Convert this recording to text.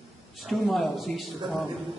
It's 2 miles east of Palmer.